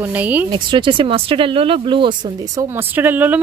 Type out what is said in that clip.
ఉన్నాయి. నెక్స్ట్ వచ్చేసి mustard ఎల్లోలో blue వస్తుంది. So mustard ఎల్లోలో.